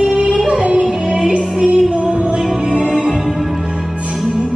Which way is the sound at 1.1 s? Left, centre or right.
Right.